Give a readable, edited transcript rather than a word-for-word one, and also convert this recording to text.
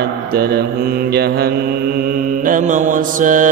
لهم جهنم وساءت.